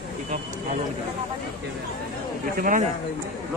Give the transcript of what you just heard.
Pick up भालो। कैसे बनाने?